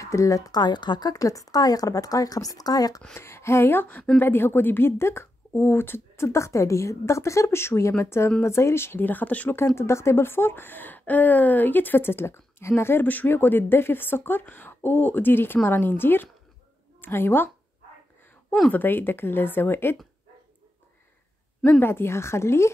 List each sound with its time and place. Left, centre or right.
0.0 s speech: left
0.5 s speech: left
3.2 s speech: left
9.6 s speech: left
18.7 s speech: left
21.6 s speech: left